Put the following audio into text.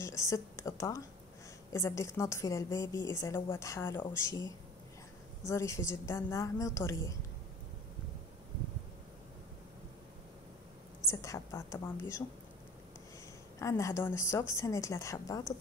6 قطع، إذا بدك تنظفي لل baby إذا لوت حاله أو شي. ظريفة جدا، ناعمة وطرية. 6 حبات طبعا بيجوا. عنا هدول ال socks هن 3 حبات.